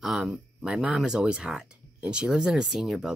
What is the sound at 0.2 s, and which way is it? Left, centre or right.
Speech, centre.